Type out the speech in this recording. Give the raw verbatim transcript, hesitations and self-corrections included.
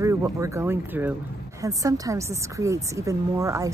Through what we're going through. And sometimes this creates even more